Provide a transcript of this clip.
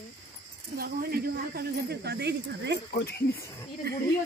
ଭଗବାନ ଜୁହାର କଲୁ, କଦେଇ ରେ।